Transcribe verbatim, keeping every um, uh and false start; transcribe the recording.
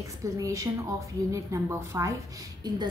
Explanation of unit number five in the.